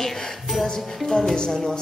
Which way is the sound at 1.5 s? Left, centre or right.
Left.